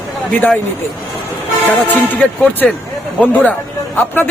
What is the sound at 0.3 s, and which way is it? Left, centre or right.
Speech, centre.